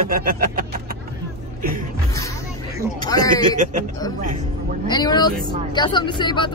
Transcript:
All right. Anyone else got something to say about the